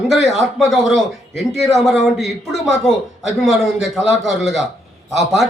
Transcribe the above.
అందరి ఆత్మగౌరవం ఎన్టీ రామారావు అంటే ఇప్పుడు మాకు అభిమానం ఉంది కళాకారులుగా. ఆ పార్టీ.